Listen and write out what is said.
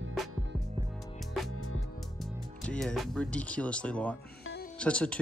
Yeah, ridiculously light. So that's a